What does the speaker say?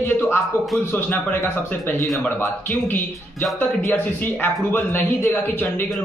ये तो आपको खुद सोचना पड़ेगा सबसे पहली नंबर बात, क्योंकि जब तक डीआरसीसी अप्रूवल नहीं देगा कि चंडीगढ़।